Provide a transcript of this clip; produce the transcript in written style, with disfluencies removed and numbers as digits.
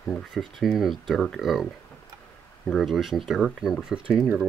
Number 15 is Derek O. Congratulations, Derek. Number 15, you're the